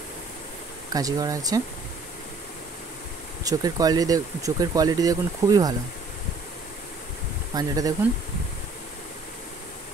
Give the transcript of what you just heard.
কাঁচি করা আছে। চোখের কোয়ালিটি দেখুন খুবই ভালো। পাঞ্জাটা দেখুন।